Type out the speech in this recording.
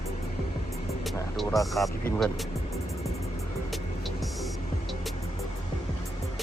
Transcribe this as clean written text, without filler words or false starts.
นะดูราคาพี่พินเพื่อน